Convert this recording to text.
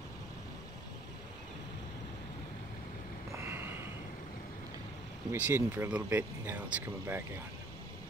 It was hidden for a little bit, now it's coming back out.